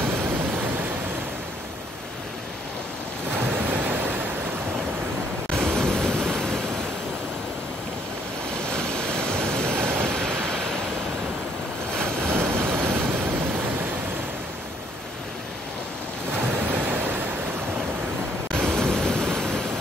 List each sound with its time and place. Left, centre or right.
0.0 s a sound: right
3.5 s waves: right
5.5 s waves: centre
8.5 s waves: centre
9.7 s waves: right
10.0 s a sound: centre
11.9 s waves: centre
12.2 s vehicle: right
13.2 s waves: right
16.3 s waves: right
18.7 s waves: centre